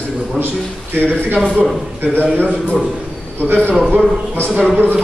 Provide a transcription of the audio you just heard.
Στην προπόνηση και δεχτήκαμε γκολ. Πενταλιώδη γκολ. Το δεύτερο γκολ μας έβαλε γκολ.